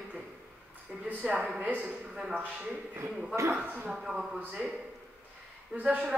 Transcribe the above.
Les blessés arrivaient, ceux qui pouvaient marcher, puis nous repartîmes un peu reposés. Nous achevâmes.